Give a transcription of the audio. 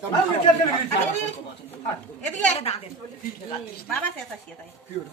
এদিকে বাবা শেষ আসিয়ে তাই।